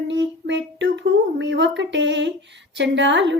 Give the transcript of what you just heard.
మెట్టు భూమి ఒకటే, చండాలు.